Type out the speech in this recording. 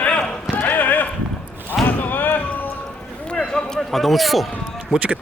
아, 너무 추워. 못 찍겠다.